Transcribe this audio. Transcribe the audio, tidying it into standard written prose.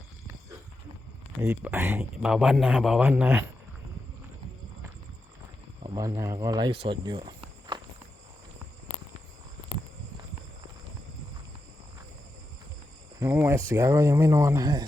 ไอ้บ่าวบ้านนาบ่าวบ้านนา บ่าวบ้านนาก็ไลฟ์สดอยู่ โอ้ไอเสือก็ยังไม่นอนนะฮะ